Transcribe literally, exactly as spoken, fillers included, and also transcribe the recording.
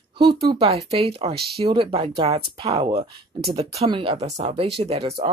Who through by faith are shielded by God's power unto the coming of the salvation that is